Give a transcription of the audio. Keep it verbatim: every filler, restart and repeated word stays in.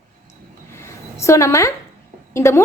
So நம்ம இந்த மூணு.